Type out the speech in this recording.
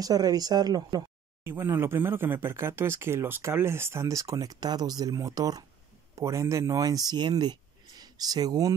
A revisarlo. Y bueno, lo primero que me percato es que los cables están desconectados del motor, por ende no enciende. Segundo,